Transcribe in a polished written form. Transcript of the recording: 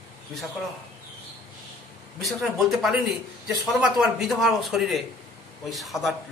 বিশ্বাস করো, বিশ্বাস করে বলতে পারিনি যে সর্বা তোমার বিধবা শরীরে ওই সাদা।